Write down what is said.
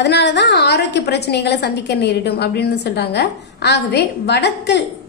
அதனாலதான் ஆரோக்கிய பிரச்சனைகளை சந்திக்க நேரிடும் அப்படின்னு சொல்றாங்க. ஆகவே வடக்கில்